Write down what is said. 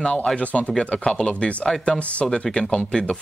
Now I just want to get a couple of these items so that we can complete the